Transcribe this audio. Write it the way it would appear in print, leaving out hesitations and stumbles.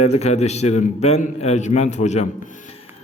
Değerli kardeşlerim, ben Ercüment Hocam.